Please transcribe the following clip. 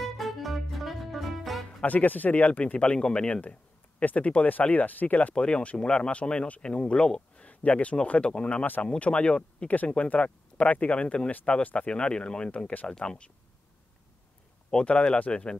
Así que ese sería el principal inconveniente. Este tipo de salidas sí que las podríamos simular más o menos en un globo, ya que es un objeto con una masa mucho mayor y que se encuentra prácticamente en un estado estacionario en el momento en que saltamos. Otra de las desventajas.